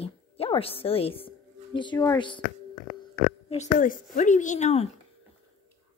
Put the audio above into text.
Y'all are sillies. Yes, you are. You're sillies. What are you eating on?